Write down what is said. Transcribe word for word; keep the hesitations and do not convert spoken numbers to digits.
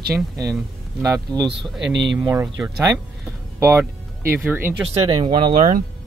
And not lose any more of your time. But if you're interested and wanna learn,